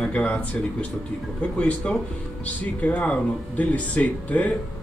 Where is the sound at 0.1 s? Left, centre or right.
Centre.